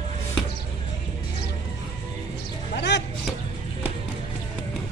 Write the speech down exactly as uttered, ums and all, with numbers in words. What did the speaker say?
Banat!